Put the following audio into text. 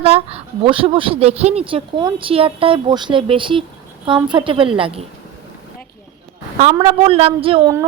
দাদা বসে বসে দেখে নিচ্ছে কোন চেয়ারটায় বসলে বেশি কমফোর্টেবল লাগে। আমরা বললাম যে অন্য।